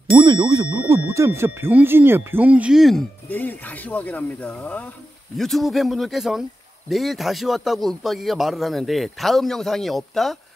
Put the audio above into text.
오늘 여기서 물고기 못 잡으면 진짜 병신이야, 병신. 내일 다시 확인합니다. 유튜브 팬분들께서는 내일 다시 왔다고 윽박이가 말을 하는데 다음 영상이 없다?